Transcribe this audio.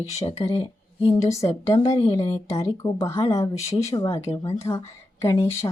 ವೀಕ್ಷಕರೇ, ಇಂದು ಸೆಪ್ಟೆಂಬರ್ 7ನೇ ತಾರೀಕು ಬಹಳ ವಿಶೇಷವಾಗಿರುವಂತಹ ಗಣೇಶ.